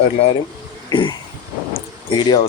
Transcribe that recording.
എല്ലാവരും വീഡിയോ.